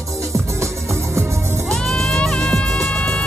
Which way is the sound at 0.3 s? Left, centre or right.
Right.